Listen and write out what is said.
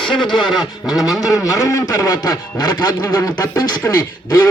రక్షణ ద్వారా మనమందరం మరణం తర్వాత నరకాగ్ని తప్పించుకుని దేవుని.